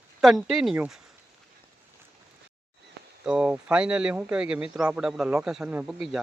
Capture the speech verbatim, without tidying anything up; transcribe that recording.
Continue. તો finally શું કહેવાય કે મિત્રો, આપણે આપણા લોકેશનમાં પૂગી ગયા.